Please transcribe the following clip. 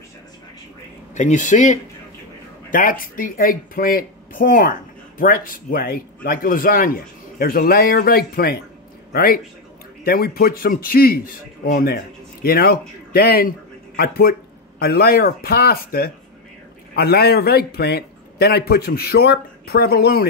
Can you see it? That's the eggplant parm, Brett's way, like lasagna. There's a layer of eggplant, right? Then we put some cheese on there, you know? Then I put a layer of pasta, a layer of eggplant, then I put some sharp provolone.